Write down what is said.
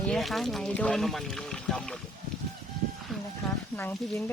นะคะไหลโดน น้ำมันนี่ดำหมด นี่นะคะ หนังพี่บิน